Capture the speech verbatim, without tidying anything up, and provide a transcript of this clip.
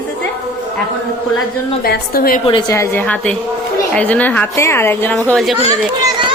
এখন খোলার জন্য ব্যস্ত হয়ে পড়েছে যে হাতে, একজনের হাতে আর একজন আমাকে বলছে খুলে দে।